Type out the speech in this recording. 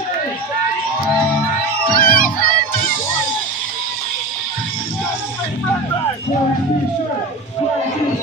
Corey T-shirt. Corey.